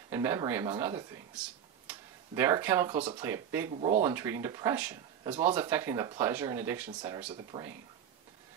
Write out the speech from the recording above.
and memory, among other things. There are chemicals that play a big role in treating depression, as well as affecting the pleasure and addiction centers of the brain.